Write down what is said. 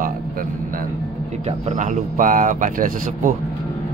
Tenan, tidak pernah lupa pada sesepuh.